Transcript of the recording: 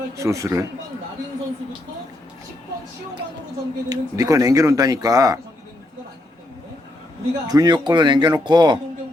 소스를. 네 거 남겨놓는다니까. 주니어 거도 남겨놓고.